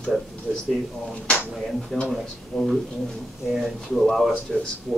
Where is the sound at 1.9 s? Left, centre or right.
Centre.